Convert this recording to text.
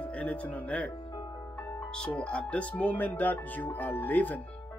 Anything on earth. So at this moment that you are living,